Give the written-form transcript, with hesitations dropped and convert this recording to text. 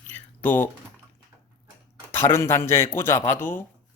또 다른 단자에 꽂아봐도.